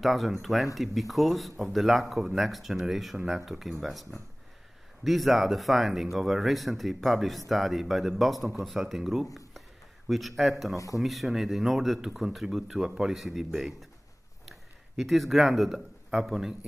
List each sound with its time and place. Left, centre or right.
0.0 s a man's voice: centre